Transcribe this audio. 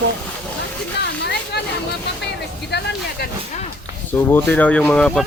Tindahan, maay gani ang mga papeles, gidala niya ganina. So buti daw yung mga